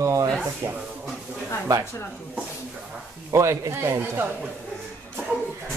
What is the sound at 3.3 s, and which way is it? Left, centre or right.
Speech, right.